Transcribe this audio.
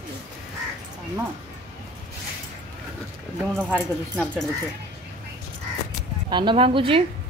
ପାନ ମୁଁ ବାହାରି କରିଛି ସ୍ନାପଚାଟ୍ ଦେଖିବ। ପାନ ଭାଙ୍ଗୁଛି।